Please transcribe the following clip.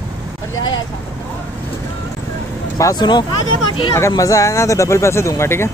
बात सुनो, अगर मज़ा आया ना तो डबल पैसे दूंगा, ठीक है?